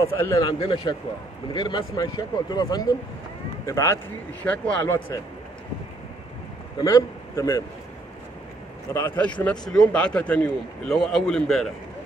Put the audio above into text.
قال لي أنا عندنا شكوى، من غير ما اسمع الشكوى قلت له يا فندم ابعت لي الشكوى على الواتساب. تمام؟ تمام. ما بعتهاش في نفس اليوم، بعتها تاني يوم اللي هو أول امبارح.